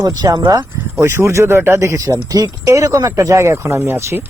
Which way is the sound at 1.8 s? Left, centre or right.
Right.